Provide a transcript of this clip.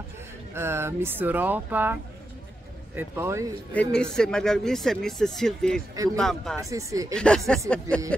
Miss Europa e poi E Miss Maria Luisa e Miss Sylvie Lubamba. Sì, e Miss Sylvie.